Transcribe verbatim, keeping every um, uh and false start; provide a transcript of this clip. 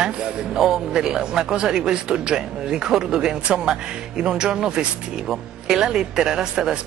O della, una cosa di questo genere. Ricordo che insomma in un giorno festivo, e la lettera era stata